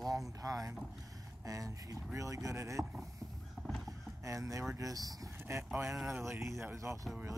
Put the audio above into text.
Long time, and she's really good at it. And they were just, oh, and another lady that was also really